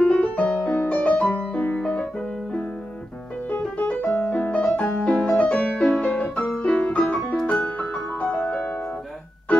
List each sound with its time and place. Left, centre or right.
0.0 s music: left
7.3 s piano: centre
7.6 s music: left